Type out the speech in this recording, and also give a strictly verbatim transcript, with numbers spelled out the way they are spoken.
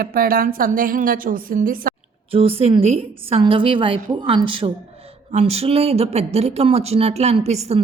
చెప్పాడా అని సందేహంగా చూసింది చూసింది సంఘవి వైపు అంశు. అంశులో ఏదో పెద్దరికం వచ్చినట్లు అనిపిస్తుంది.